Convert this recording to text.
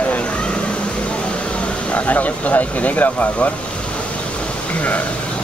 Mas tipo, tu vai querer gravar agora?